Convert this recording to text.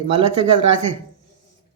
మళ్ళీ వచ్చే కదా రాసే.